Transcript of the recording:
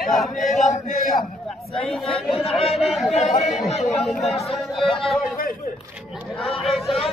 حسين.